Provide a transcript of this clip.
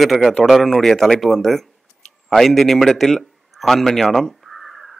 இருக்க தொடரினுடைய தலைப்பு 5 நிமிடத்தில் ஆன்ம ஞானம்.